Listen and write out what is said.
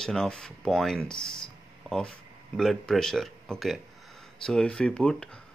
Of points of blood pressure. Okay, so if we put